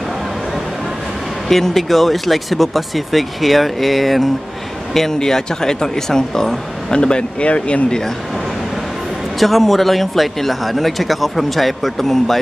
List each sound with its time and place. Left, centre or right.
1.5 s speech: centre
6.9 s speech: left
9.4 s speech: centre